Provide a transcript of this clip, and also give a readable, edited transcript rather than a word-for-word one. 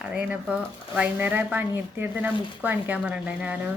അത് കഴിഞ്ഞപ്പോൾ വൈകുന്നേരം ആയപ്പോൾ അനിയത്തിയടുത്ത് ഞാൻ ബുക്ക് വാങ്ങിക്കാൻ പറഞ്ഞിട്ടുണ്ടായി. ഞാൻ.